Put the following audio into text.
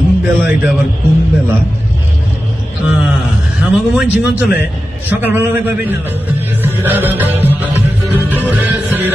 বেলা এটা আবার কোন বেলা? আমাকে ময়মনসিংহ অঞ্চলে সকালবেলা কয় বেলা।